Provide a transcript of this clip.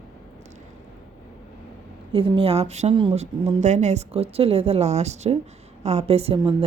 ఇది మీ ఆప్షన్, ముందైనా వేసుకోవచ్చు లేదా లాస్ట్ ఆపేసే ముందు.